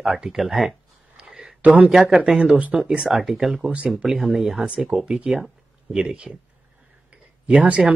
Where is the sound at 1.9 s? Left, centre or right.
Centre.